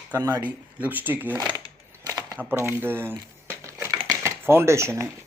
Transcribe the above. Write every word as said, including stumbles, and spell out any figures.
கண்ணாடி, லிப்ஸ்டிக்கு, அப்புறம் வந்து ஃபவுண்டேஷனு.